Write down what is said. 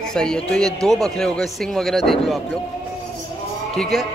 सही है। तो ये दो बकरे हो गए, सिंग वगैरह देख लो आप लोग, ठीक है।